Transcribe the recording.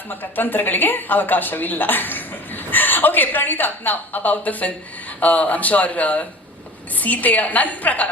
ತಂತ್ರಗಳಿಗೆ ಅವಕಾಶವಿಲ್ಲ. Okay Praneetha, now about the film. I'm sure ಸೀತೆಯ ನನ್ನ ಪ್ರಕಾರ.